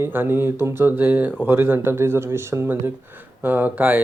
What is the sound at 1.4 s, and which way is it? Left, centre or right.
Speech, right.